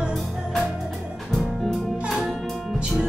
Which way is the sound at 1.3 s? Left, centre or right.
Centre.